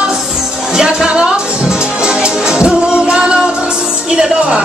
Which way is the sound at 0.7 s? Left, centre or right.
Centre.